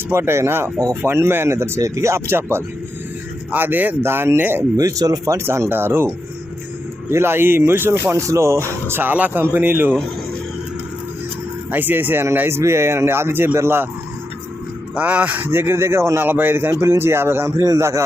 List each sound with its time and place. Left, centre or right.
0.1 s speech: right
4.8 s speech: right
5.5 s speech: right
8.9 s speech: right
11.7 s speech: right
14.9 s speech: centre; by 17.5 s right
17.6 s a man's voice: right